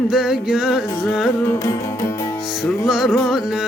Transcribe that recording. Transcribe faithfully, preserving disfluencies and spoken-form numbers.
Gezer sırlar alem.